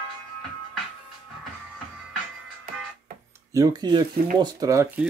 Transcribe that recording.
E eu queria aqui mostrar aqui